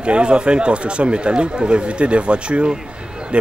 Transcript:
Ils ont fait une construction métallique pour éviter des voitures, des